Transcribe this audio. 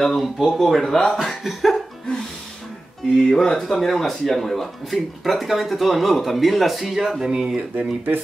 Un poco, ¿verdad? Y bueno, esto también es una silla nueva. En fin, prácticamente todo es nuevo. También la silla de mi PC.